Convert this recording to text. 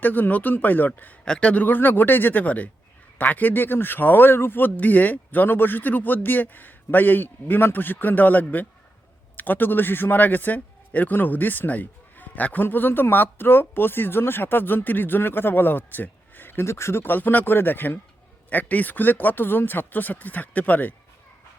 একজন নতুন পাইলট, একটা দুর্ঘটনা ঘটেই যেতে পারে, তাকে দিয়ে কেন শহরের উপর দিয়ে, জনবসতির উপর দিয়ে বা এই বিমান প্রশিক্ষণ দেওয়া লাগবে? কতগুলো শিশু মারা গেছে এর কোনো হুদিস নাই। এখন পর্যন্ত মাত্র 25 জন, 27 জন, 30 জনের কথা বলা হচ্ছে, কিন্তু শুধু কল্পনা করে দেখেন একটা স্কুলে কতজন ছাত্রছাত্রী থাকতে পারে।